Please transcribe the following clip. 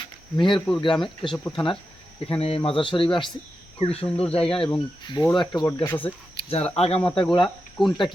মেহেরপুর গ্রামে, কেশবপুর থানার এখানে মাজার শরীফে আসছি। খুবই সুন্দর জায়গা এবং বড় একটা বটগাছ আছে, যার আগামাতা গোড়া কোনটা।